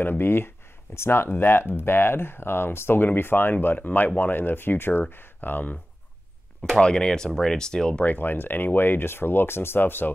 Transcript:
Gonna be. It's not that bad. Still gonna be fine, but might want to in the future. I'm probably gonna get some braided steel brake lines anyway, just for looks and stuff. So.